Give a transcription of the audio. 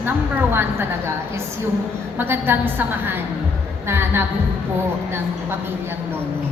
Number one talaga is yung magandang samahan na nabuo po ng pamilyang Lolo.